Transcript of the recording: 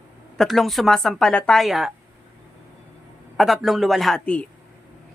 Tatlong sumasampalataya at tatlong luwalhati.